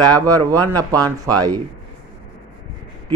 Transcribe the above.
बराबर 1/5।